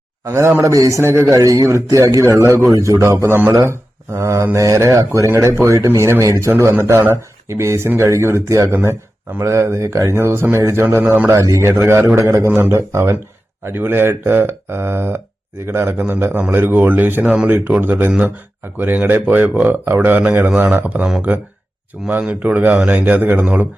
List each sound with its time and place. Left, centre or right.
0.3 s a man's voice: right
6.5 s speech: right
11.3 s a man's voice: right
11.7 s speech: right
12.1 s a man's voice: right
16.0 s speech: right
22.0 s speech: centre
22.3 s speech: right